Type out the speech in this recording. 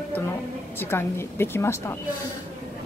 の時間にできました。